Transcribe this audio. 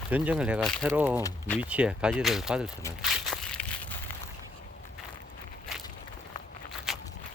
전정을 해가 새로운 위치에 가지를 받을 생각입니다.